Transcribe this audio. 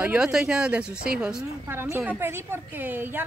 Yo estoy diciendo de sus hijos. Para mí no pedí porque ya.